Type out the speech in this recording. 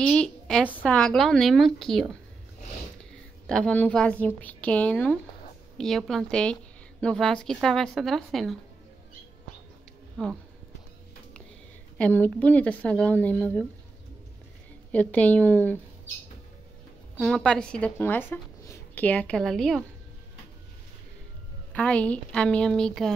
E essa aglaonema aqui, ó. Tava num vasinho pequeno e eu plantei no vaso que tava essa dracena. Ó. É muito bonita essa aglaonema, viu? Eu tenho uma parecida com essa, que é aquela ali, ó. Aí, a minha amiga